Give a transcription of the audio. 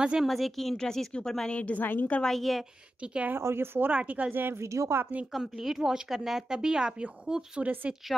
मज़े मज़े की इन ड्रेसेस के ऊपर मैंने डिज़ाइनिंग करवाई है, ठीक है। और ये 4 आर्टिकल्स हैं। वीडियो को आपने कंप्लीट वॉच करना है, तभी आप ये खूबसूरत से।